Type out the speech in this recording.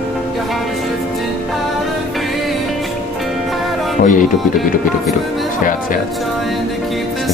Oh iya, hidup, hidup, hidup, hidup, hidup. Sehat, sehat.